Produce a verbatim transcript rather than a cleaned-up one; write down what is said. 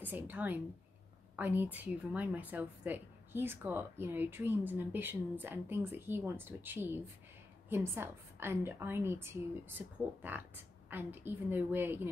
The same time, I need to remind myself that he's got, you know, dreams and ambitions and things that he wants to achieve himself, and I need to support that. And even though we're, you know,